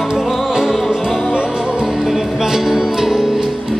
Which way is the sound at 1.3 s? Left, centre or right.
Centre.